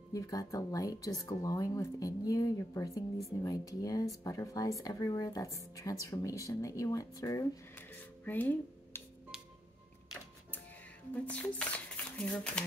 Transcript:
You've got the light just glowing within you. You're birthing these new ideas, butterflies everywhere. That's the transformation that you went through, right? Let's just clarify.